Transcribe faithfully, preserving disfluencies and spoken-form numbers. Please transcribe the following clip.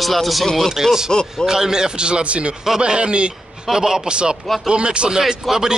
Laten zien hoe het is. Ik ga jullie eventjes laten zien. We hebben Henny, we hebben appelsap, we mixen het. We hebben die.